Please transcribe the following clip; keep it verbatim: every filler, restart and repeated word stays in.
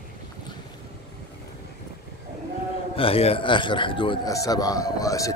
ها هي آخر حدود السبعة وستين.